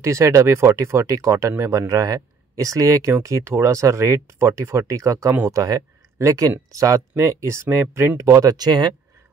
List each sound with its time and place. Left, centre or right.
0.0 s speech: right
6.1 s speech: right
8.5 s speech: right